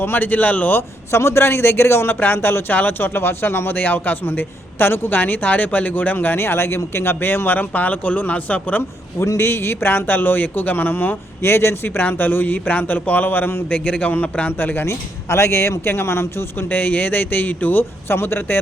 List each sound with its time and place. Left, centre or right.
0.0 s a man's voice: left
0.8 s a man's voice: left
9.1 s a man's voice: left
11.4 s a man's voice: left
15.3 s a man's voice: left
16.6 s a man's voice: left